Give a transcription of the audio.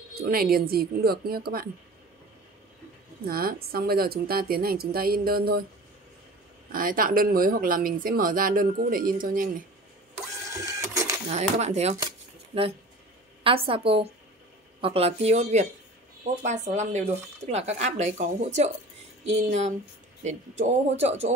Chỗ này điền gì cũng được nhé các bạn. Đó, xong bây giờ chúng ta tiến hành chúng ta in đơn thôi. Đấy, tạo đơn mới hoặc là mình sẽ mở ra đơn cũ để in cho nhanh này. Đấy, các bạn thấy không? Đây, app Sapo hoặc là Kiosk Việt, Post 365 đều được. Tức là các app đấy có hỗ trợ in để chỗ hỗ trợ chỗ.